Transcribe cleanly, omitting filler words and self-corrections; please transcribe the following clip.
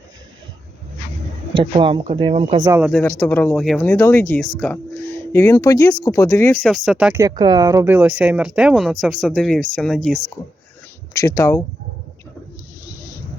Рекламка, де я вам казала, де вертебрологія. Вони дали диска. І він по диску подивився все так, як робилося МРТ, воно це все дивився на диску, читав.